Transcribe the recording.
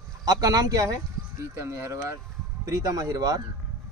आपका नाम क्या है? प्रीतम अहिरवार। प्रीतम अहिरवार।